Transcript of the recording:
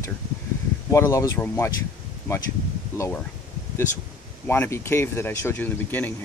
Water levels were much, much lower. This wannabe cave that I showed you in the beginning.